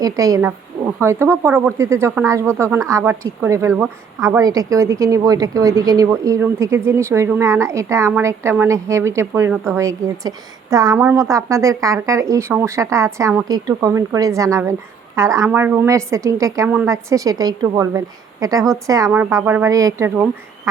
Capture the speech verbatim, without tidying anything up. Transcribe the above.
এটাই এনাফ। হয়তো বা পরবর্তীতে যখন আসবো তখন আবার ঠিক করে ফেলবো, আবার এটাকে ওইদিকে নিব, এটাকে ওইদিকে নিব। এই রুম থেকে জিনিস ওই রুমে আনা, এটা আমার একটা মানে হ্যাবিটে পরিণত হয়ে গিয়েছে। তো আমার মতো আপনাদের কার কার এই সমস্যাটা আছে আমাকে একটু কমেন্ট করে জানাবেন। আর আমার রুমের সেটিংটা কেমন লাগছে সেটা একটু বলবেন। এটা হচ্ছে আমার বাবার বাড়ির একটা রুম।